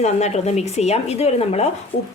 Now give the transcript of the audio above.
നന്നായിട്ടൊന്ന് മിക്സ് ചെയ്യാം. ഇതുവരെ നമ്മൾ ഉപ്പ്